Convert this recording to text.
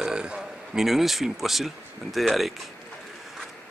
Min yndlingsfilm Brazil, men det er det ikke.